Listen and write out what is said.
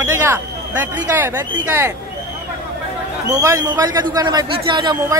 फटेगा। Battery का है, battery का है। मोबाइल, मोबाइल का दुकान है भाई, पीछे आ जाओ। मोबाइल।